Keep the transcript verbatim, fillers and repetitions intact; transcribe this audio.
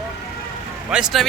Vaishnavi.